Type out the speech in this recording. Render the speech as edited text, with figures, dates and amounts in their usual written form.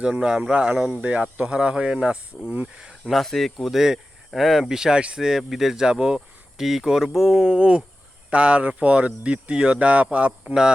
জন্য আমরা আনন্দে আত্মহারা হয়ে নাচে কুদে, হ্যাঁ, ভিসা আসছে, বিদেশ যাব, কি করব। তারপর দ্বিতীয় ধাপ আপনার।